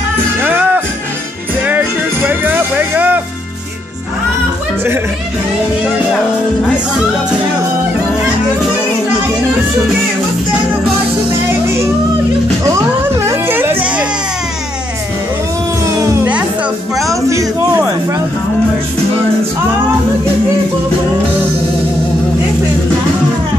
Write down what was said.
Up. Derek, wake up, wake up. Oh, what you get, baby? What you get? What's that about you, baby? Oh, look at that. That's a frozen. Keep going. Oh, look at this. This is nice.